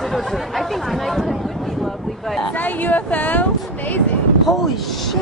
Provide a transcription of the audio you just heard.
I think nighttime would be lovely, but is that a UFO? Amazing. Holy shit.